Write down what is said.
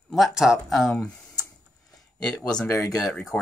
laptop, it wasn't very good at recording.